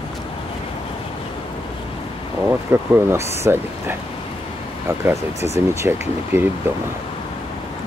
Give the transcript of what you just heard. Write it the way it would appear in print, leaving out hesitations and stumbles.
Вот какой у нас садик-то, оказывается, замечательный перед домом.